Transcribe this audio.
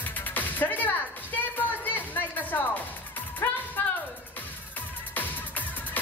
それでは規定ポーズ参りましょう。 Front pose.